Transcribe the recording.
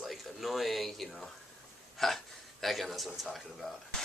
Like annoying, you know. That guy knows what I'm talking about.